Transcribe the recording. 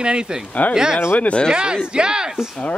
Anything. All right, we got a witness. Yes, yes, yes. All